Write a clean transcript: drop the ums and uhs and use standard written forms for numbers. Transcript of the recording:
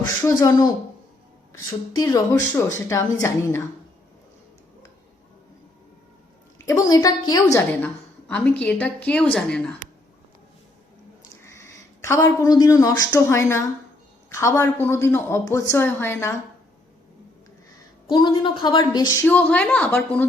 রহস্যজনক, সত্যির রহস্য, সেটা আমি জানি না এবং এটা কেউ জানে না। আমি কি, এটা কেউ জানে না। খাবার কোনোদিনও নষ্ট হয় না, খাবার কোনোদিনও অপচয় হয় না, কোনোদিনও খাবার বেশিও হয় না, আবার কোনো।